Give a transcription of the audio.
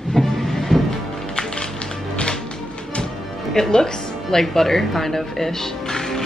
It looks like butter, kind of ish.